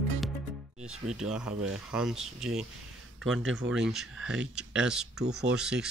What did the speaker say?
This video I have a Hansji 24-inch HS246.